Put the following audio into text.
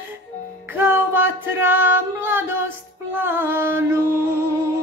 Kao vatra mladost planu.